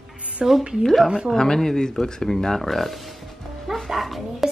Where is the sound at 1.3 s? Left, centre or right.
Left.